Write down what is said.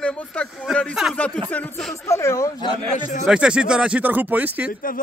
Nemoc, tak úhrady jsou za tu cenu, co dostali, jo? Nechceš si to radši trochu pojistit?